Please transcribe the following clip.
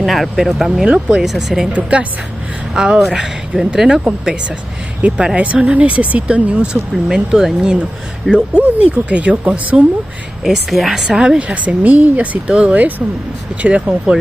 Pero también lo puedes hacer en tu casa. Ahora, yo entreno con pesas y para eso no necesito ni un suplemento dañino. Lo único que yo consumo es, ya sabes, las semillas y todo eso, leche de.